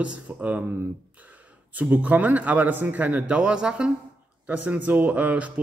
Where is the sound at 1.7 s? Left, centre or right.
Right.